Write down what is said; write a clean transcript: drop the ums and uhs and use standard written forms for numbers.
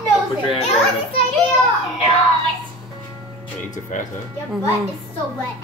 Put your hands on it. It eats it fast, huh? Your butt is so wet.